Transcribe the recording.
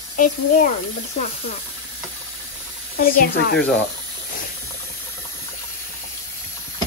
It's warm, but it's not hot. Let it get hot. Seems like there's a...